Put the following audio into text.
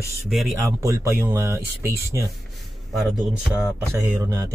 Very ample pa yung space niya para doon sa pasahero natin.